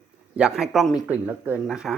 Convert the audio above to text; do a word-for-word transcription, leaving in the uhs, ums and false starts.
อยากให้กล้องมีกลิ่นเหลือเกินนะคะ